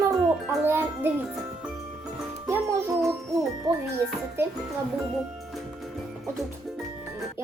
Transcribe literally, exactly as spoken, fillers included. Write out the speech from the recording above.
Але дивіться, я можу, ну, повісити лабубу. Отут.